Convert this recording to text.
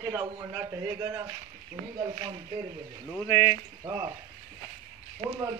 دا او نٹ ہے گا نا، تو ہی ڳل پاݨی پھیر ویندے۔ لوز ہے۔ ہاں۔ ہݨ ول۔